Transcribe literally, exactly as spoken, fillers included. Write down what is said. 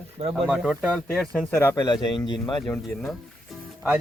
બરાબર. આમાં ટોટલ તેર સેન્સર આપેલા છે એન્જિનમાં જોન ડિયરના. આ.